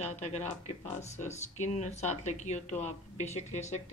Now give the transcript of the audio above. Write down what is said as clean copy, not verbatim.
अगर आपके पास स्किन साथ लगी हो तो आप बेशक ले सकते।